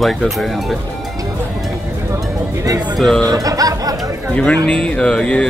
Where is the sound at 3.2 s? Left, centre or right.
Right.